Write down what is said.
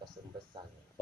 Besar.